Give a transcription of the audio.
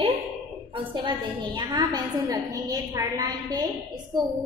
और उसके बाद देखिए यहाँ पेंसिल रखेंगे थर्ड लाइन पे, इसको।